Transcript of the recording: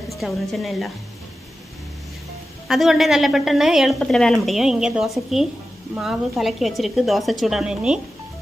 ஸ்டவ்னு சொன்னேன்ல, അതുകൊണ്ട് നല്ല പെട്ടെന്ന് എളുപ്പത്തിൽ വേല முடியும். இங்கே தோசைக்கு மாவு கலக்கி வச்சிருக்கு. தோசை சூடான இனி.